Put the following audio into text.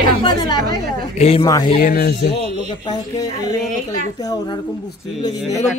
Imagínense. No, lo que pasa es que a ellos lo que les gusta es ahorrar combustible, dinero.